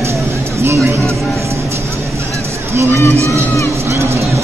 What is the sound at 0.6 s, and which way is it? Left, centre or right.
Music, right.